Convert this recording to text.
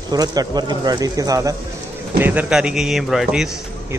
खूबसूरत cutwork embroideries के साथ है, लेज़र कारी की ये एम्ब्रॉयडरीज। ये।